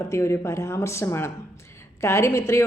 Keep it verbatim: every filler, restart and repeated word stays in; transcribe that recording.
നടത്തിയ ഒരു പരാമർശമാണ്. കാര്യം ഇത്രയേ.